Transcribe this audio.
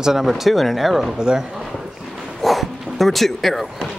There's a number 2 and an arrow over there. Number 2, arrow.